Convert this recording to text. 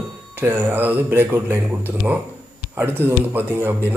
அதாவது break out line கொடுத்துருந்தோம். அடுத்தது வந்து பார்த்திங்க அப்படின்னா.